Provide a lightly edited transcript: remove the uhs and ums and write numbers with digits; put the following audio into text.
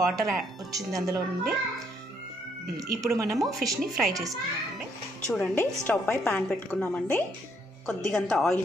Water వచ్చింది అందులో నుండి. ఇప్పుడు మనము ఫిష్ని ఫ్రై చేసుకుందామండి. చూడండి, స్టవ్ పై ప్యాన్ పెట్టుకున్నామండి. కొద్దిగంత ఆయిల్.